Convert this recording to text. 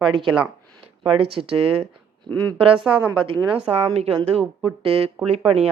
படிக்கலாம். படிச்சுட்டு பிரசாதம் பார்த்திங்கன்னா சாமிக்கு வந்து உப்புட்டு, குழிப்பணி.